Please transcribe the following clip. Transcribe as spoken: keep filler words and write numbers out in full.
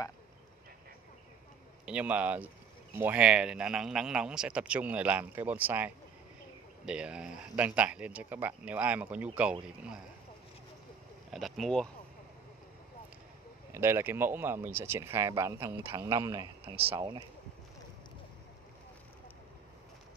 Nhưng mà mùa hè thì nắng nắng nắng nóng sẽ tập trung để làm cây bonsai để đăng tải lên cho các bạn. Nếu ai mà có nhu cầu thì cũng là đặt mua. Đây là cái mẫu mà mình sẽ triển khai bán tháng tháng năm này, tháng sáu này.